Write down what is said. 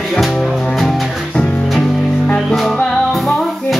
I go out walking.